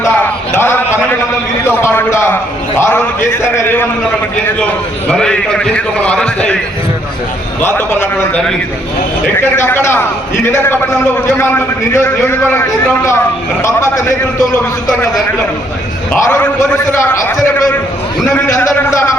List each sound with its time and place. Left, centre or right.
0.2 s a sound: left
1.8 s a man's voice: left
5.0 s a man's voice: centre
7.6 s a man's voice: left
9.4 s a man's voice: left
13.6 s a man's voice: left
16.1 s a man's voice: left
18.4 s a man's voice: left